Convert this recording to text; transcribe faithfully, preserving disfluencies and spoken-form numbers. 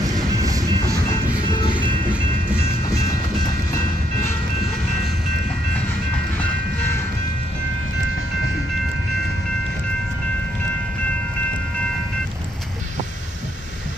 (no speech)